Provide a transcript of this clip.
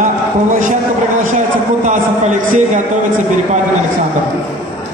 На площадку приглашается Кутасов Алексей, готовится Перепадин Александр.